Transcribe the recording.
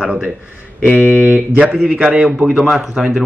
Lanzarote. Ya especificaré un poquito más justamente en